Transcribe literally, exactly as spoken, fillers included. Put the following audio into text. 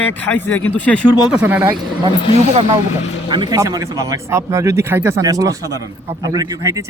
খাইছে কিন্তু সে সুর বলতেছে না এটা মানে কি উপকার না উপকার। আমি খাইছি, আমার কাছে ভালো লাগছে। আপনার যদি খাইতে চান এগুলো অসাধারণ। আপনার আপনারা কেউ খাইতে।